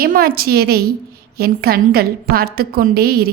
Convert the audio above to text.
ஏமாற்றியதை என் கண்கள் பார்த்து கொண்டே.